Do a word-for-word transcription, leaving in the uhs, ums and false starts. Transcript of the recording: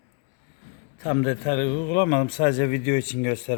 Tam detaylı uygulamadım. Sadece video için gösterdim.